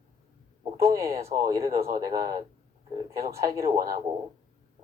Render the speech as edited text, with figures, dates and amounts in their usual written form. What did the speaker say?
목동에서 예를 들어서 내가 계속 살기를 원하고.